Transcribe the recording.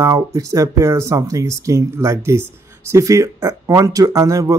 Now it's appears something screen like this. So if you want to enable